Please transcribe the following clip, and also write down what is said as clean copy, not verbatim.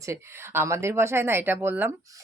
আমাদের বাসায় না, এটা বললাম।